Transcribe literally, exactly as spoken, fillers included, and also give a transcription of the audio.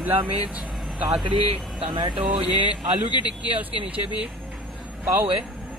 शिमला मिर्च, काकड़ी, टमाटो, ये आलू की टिक्की है, उसके नीचे भी पाव है।